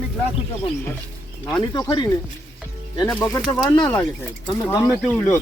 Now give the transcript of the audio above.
લાખ રૂપિયા પણ નાની તો ખરી ને, એને બગડતા વાર ના લાગે સાહેબ. તમે ગમે તેવું લ્યો.